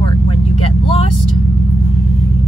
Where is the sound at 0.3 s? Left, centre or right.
Centre.